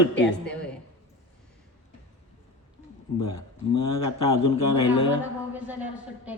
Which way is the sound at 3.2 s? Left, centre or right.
Centre.